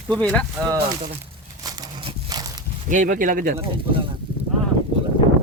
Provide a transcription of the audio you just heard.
तुम्ही ना, ये बकी लागत.